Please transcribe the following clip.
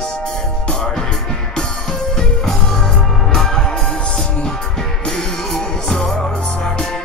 I see.